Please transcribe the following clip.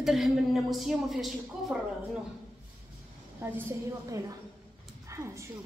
درهم الناموسيه وما فيهاش ال couvre. Non، هذه حتى هي وقيله. ها شوف.